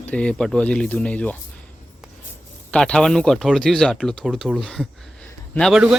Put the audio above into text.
તે પટવાજી લીધું નહીં. જો, કાઠાવાનું કઠોળ થયું છે આટલું થોડું થોડું. ના પડું.